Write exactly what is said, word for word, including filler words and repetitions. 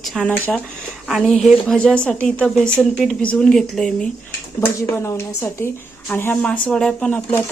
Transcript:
छान अशा. आणि हे भज्यासाठी इथं बेसन पीठ भिजवून घेतलं आहे मी भजी बनवण्यासाठी. आणि ह्या मासवड्या पण आपल्या.